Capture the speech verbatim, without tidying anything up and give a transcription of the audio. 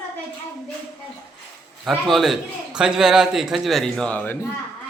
હાથમાં ઓલે ખંજવેર હતી, ખંજવેરી ન આવે ને. હા.